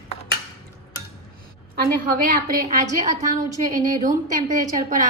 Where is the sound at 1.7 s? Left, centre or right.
Right.